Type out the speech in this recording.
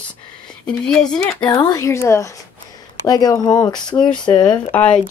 And if you guys didn't know, here's a Lego Haul exclusive. I